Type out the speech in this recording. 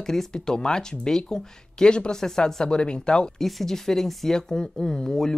Crisp, tomate, bacon, queijo processado sabor emmental e se diferencia com um molho